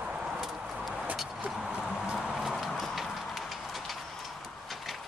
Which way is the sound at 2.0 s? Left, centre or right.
Centre.